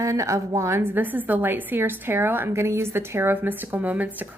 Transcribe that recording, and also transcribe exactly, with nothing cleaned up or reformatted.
Of Wands. This is the Lightseer's Tarot. I'm going to use the Tarot of Mystical Moments to